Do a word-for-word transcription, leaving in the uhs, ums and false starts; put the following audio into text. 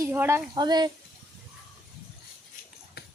ঝড় হবে।